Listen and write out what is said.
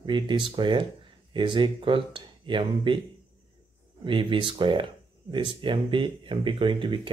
VT square is equal to MB VB square. This MB MB going to be